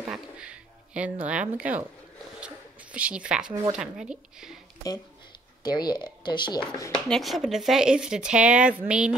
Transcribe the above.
Back and let him go. She's fast. One more time. Ready? And there she is. Next up in the set is the Tasmanian.